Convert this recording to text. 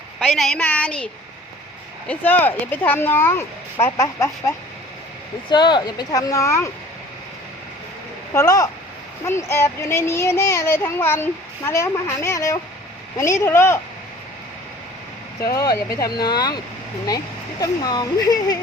ไปไหนมานี่ เอโซอย่าไปทำน้อง ไปไปไปไป เอโซอย่าไปทำน้อง โทโร่ มันแอบอยู่ในนี้แน่เลยทั้งวัน มาเร็วมาหาแม่เร็ว มานี่โทโร่ โซอย่าไปทำน้อง เห็นไหมไม่ต้องมอง